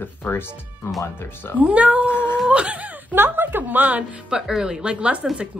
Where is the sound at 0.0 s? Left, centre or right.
Left.